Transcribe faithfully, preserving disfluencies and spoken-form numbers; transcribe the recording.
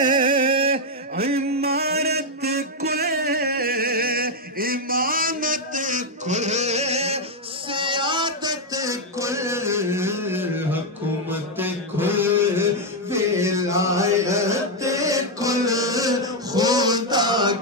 इमारत कुल, इमामत कुल, सियादत कुल, हुकूमत कुल, विलायत कुल, खुदा।